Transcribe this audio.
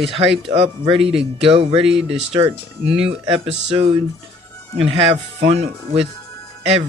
Hyped up, ready to go, ready to start new episode and have fun with everyone.